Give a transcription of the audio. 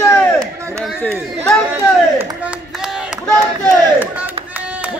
बुडांचे. बुडांचे. बुडांचे.